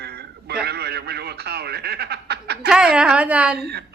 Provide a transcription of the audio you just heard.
เบิร์แล้วรวยยังไม่รู้ว่าเข้าเลย ใช่เหรอคะอาจารย์